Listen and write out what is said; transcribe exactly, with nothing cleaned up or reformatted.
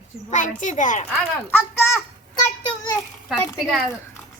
పంచదార. ఆగు, ఆగు. అక్క కట్టు. కత్తి కాదు.